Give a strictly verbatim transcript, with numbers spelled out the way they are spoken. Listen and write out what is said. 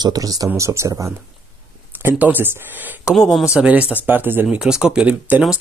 Nosotros estamos observando. Entonces, ¿cómo vamos a ver estas partes del microscopio? Tenemos